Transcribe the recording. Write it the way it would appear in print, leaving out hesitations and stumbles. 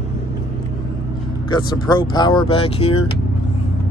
Got some Pro Power back here.